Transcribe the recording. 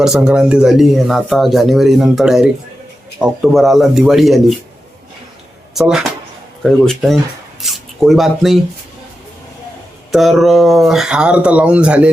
संक्रांती झाली आणि आता जानेवारी नंतर डायरेक्ट ऑक्टोबर आला, दिवाळी आली. चला, काही गोष्ट नाही, कोई बात नाही. तर हार तर लावून झाले.